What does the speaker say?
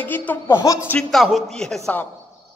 तो बहुत चिंता होती है साहब।